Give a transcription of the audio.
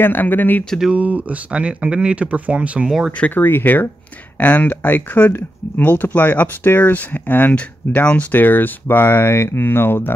Again, I'm going to need to perform some more trickery here, and I could multiply upstairs and downstairs by, no,